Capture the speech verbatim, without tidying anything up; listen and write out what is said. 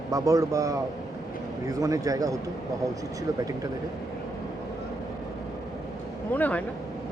বাবর বা রিজওয়ানের জায়গা হতো বা হওয়া উচিত ছিল ব্যাটিংটা দেখে? মনে হয় না।